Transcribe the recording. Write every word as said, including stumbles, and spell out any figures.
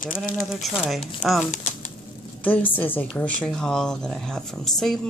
Give it another try. Um, this is a grocery haul that I have from Save.